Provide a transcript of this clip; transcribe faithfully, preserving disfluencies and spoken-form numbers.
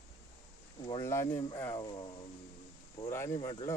वडिलांनी अं, पोरांनी म्हटलं.